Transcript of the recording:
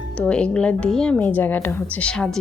তো এগুলা দিয়ে আমি এই জায়গাটা হচ্ছে সাজিয়ে।